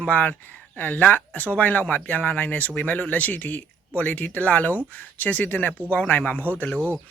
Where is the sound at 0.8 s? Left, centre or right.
Left.